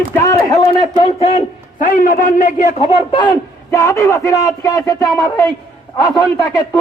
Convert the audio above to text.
যার হেলনে চলছেন সেই নবান্নে গিয়ে খবর দেন যে আদিবাসীরা আজকে এসেছে আমার এই আসনটাকে।